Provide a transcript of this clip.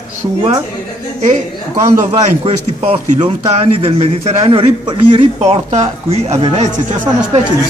Sua, e quando va in questi posti lontani del Mediterraneo li riporta qui a Venezia, cioè fa una specie di